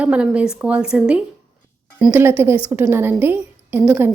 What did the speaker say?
మనం వేసుకోవాల్సింది మెంతులు అయితే వేసుకుంటున్నానండి. ఎందుకంటే